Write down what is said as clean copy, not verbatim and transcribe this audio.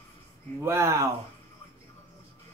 Wow.